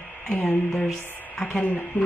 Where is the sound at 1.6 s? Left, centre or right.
Left.